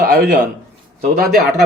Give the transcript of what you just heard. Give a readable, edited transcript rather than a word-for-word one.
आयोजन 14 ते 18.